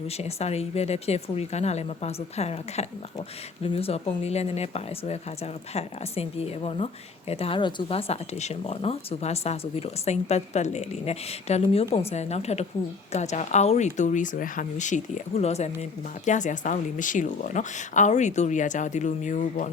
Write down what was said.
လို့ရှိရင်စာရီပဲလည်းဖြစ်ဖူရီဂါနာလည်းမပါဆိုဖတ်ရတာခက်နေမှာပေါ့။ဒီလိုမျိုးဆိုတော့ပုံလေးလည်းနည်းနည်းပါတယ်ဆိုတဲ့အခါကျတော့ဖတ်ရတာအဆင်ပြေရပေါ့နော်အဲဒါကတော့ Tsubasa edition ပေါ့နော်။ Tsubasa ဆိုပြီးတော့အစိမ်းပတ်ပတ်လည်လေးနဲ့ဒါလိုမျိုးပုံစံနောက်ထပ်တစ်ခုကကျတော့ Aori Tori ဆိုတဲ့ဟာမျိုးရှိသေးတယ်အခုလောဆယ်မင်းဒီမှာပြစရာစာအုပ်လေးမရှိလို့ပေါ့နော်။ Aori Tori ကကျတော့ဒီလိုမျိုးပေါ့။